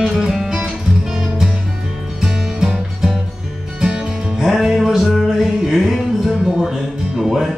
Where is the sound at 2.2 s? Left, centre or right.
Centre.